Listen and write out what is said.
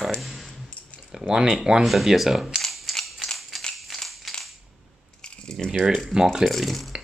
Sorry. The 130 as well. You can hear it more clearly.